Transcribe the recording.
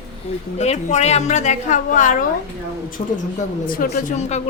এরপরে আমরা দেখাবো আরো ছোট ঝুমকাগুলো। ছোট ঝুমকাগুলো।